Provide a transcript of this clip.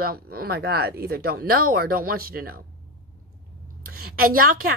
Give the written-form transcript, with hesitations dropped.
Don't, oh my God, either don't know or don't want you to know. And y'all can't.